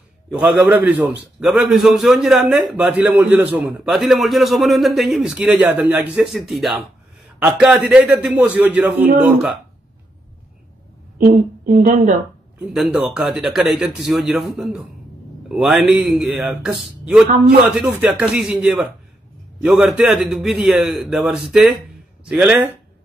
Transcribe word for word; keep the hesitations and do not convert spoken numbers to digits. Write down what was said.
Yookaan gabra bilisoomsa. Gabra bilisoomsa yoo hin jiraanne baatii lama ol jala soomana. Baatii lama ol jala soomana yoo hin dandeenye miskiina jaatam nyaachisee sitti hidhaama. Akka ati dheeytatti immoo si hojii rafuun dhoorkaa. Hin danda'u. Hin danda'u, akka ati akka dheeytatti si hojii rafuu hin danda'u. Waan inni akkas yoo yoo ati dhufte akkasii siin jee bara. Yoo gartee ati dubbii tiyya dabarsitee si galee.